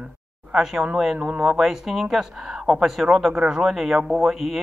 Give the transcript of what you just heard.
Aš jau nueinu nuo vaistininkės, o pasirodo gražuolė jau buvo.